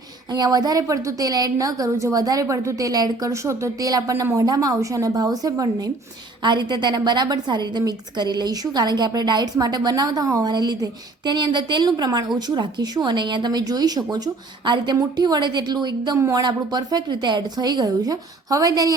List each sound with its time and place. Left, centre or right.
0.3 s a woman's voice: right
6.4 s a woman's voice: right
11.3 s a woman's voice: right
14.6 s a woman's voice: right